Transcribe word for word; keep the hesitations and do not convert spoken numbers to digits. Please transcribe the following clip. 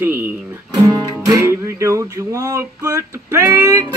Baby, don't you wanna put the paint